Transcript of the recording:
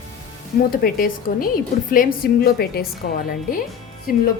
మూత పెట్టేసుకొని ఇప్పుడు ఫ్లేమ్ సిమ్లో పెట్టేసుకోవాలండి. సిమ్లో.